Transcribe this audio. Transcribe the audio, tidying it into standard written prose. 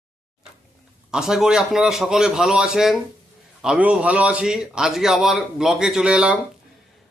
আশা করি আপনারা সকলে ভালো আছেন, আমিও ভালো আছি। আজকে আবার ব্লগে চলে এলাম।